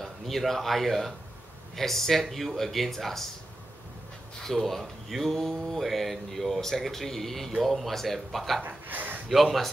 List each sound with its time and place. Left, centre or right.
0.0 s speech: centre
4.4 s speech: centre
8.6 s a sound: right
9.3 s speech: centre